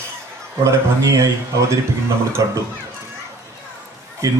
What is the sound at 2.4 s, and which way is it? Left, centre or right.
Speech, right.